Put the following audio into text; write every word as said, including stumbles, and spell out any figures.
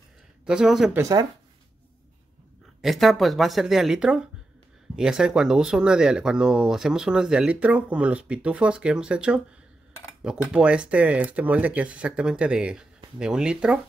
Entonces vamos a empezar. Esta pues va a ser de a litro. Y ya saben, cuando uso una de, cuando hacemos unas de a litro, como los pitufos que hemos hecho, ocupo este, este molde que es exactamente de, de un litro.